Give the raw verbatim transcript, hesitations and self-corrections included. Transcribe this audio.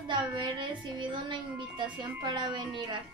De haber recibido una invitación para venir aquí.